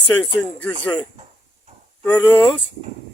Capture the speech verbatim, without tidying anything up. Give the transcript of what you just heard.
Sensin gücü. Gördünüz?